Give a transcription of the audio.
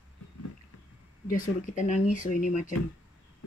Dia suruh kita nangis, oh, ini macam.